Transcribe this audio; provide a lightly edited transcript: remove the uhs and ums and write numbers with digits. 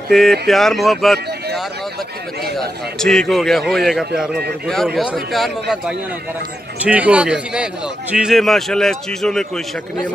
ते प्यार मोहब्बत? प्यार मोहब्बत 32,000। ठीक हो गया, हो जाएगा प्यार मोहब्बत। गुड हो गया सर। प्यार मोहब्बत भाइयों। ठीक हो गया। चीज़ें माशाल्लाह, इस चीज़ों में कोई शक नहीं है।